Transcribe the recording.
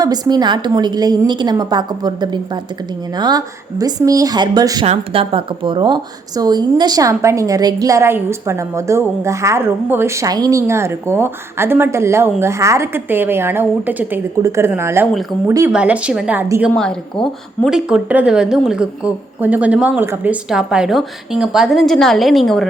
பிஸ்மி நாட்டு மூலிகையில் இன்றைக்கி நம்ம பார்க்க போகிறது அப்படின்னு பார்த்துக்கிட்டிங்கன்னா பிஸ்மி ஹெர்பல் ஷாம்பு தான் பார்க்க போகிறோம். ஸோ இந்த ஷாம்பை நீங்கள் ரெகுலராக யூஸ் பண்ணும்போது உங்கள் ஹேர் ரொம்பவே ஷைனிங்காக இருக்கும். அது மட்டும் இல்லை, உங்கள் ஹேருக்கு தேவையான ஊட்டச்சத்தை இது கொடுக்கறதுனால உங்களுக்கு முடி வளர்ச்சி வந்து அதிகமாக இருக்கும். முடி கொட்டுறது வந்து உங்களுக்கு கொஞ்சம் கொஞ்சமாக உங்களுக்கு அப்படியே ஸ்டாப் ஆகிடும். நீங்கள் 15 நாள்லேயே நீங்கள் ஒரு